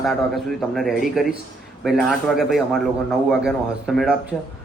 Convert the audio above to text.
8 વાગ્યા સુધી તમને રેડી કરીશ. એટલે 8 વાગ્યા પછી અમારા લોકો 9 વાગ્યાનો હસ્તમેળાપ છે.